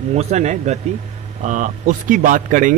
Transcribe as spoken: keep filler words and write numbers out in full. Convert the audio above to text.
Motion है, गति, आ, उसकी बात करेंगे।